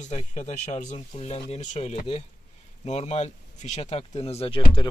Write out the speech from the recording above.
Dakikada şarjın fullendiğini söyledi. Normal fişe taktığınızda cep telefonu.